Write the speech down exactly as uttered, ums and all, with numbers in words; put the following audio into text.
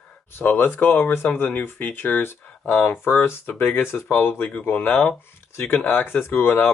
So let's go over some of the new features. Um, first, the biggest is probably Google Now. So you can access Google Now.